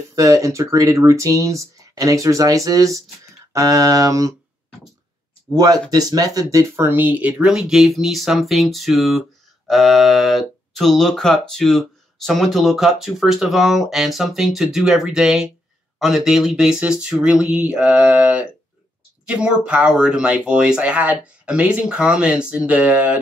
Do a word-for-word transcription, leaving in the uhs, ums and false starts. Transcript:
Uh, integrated routines and exercises. Um, what this method did for me, it really gave me something to uh, to look up to, someone to look up to, first of all, and something to do every day on a daily basis to really uh, give more power to my voice. I had amazing comments in the